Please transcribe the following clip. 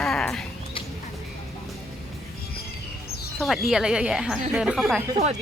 สวัสดีอะไรเยอะแยะค่ะ เดินเข้าไป สวัสดี